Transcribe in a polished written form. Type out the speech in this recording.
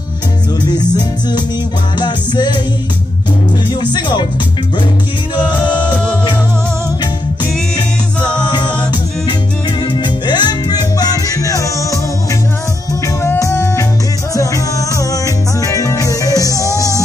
So listen to me while I say to you, sing out. Breaking up is hard to do. Everybody knows it's hard to do.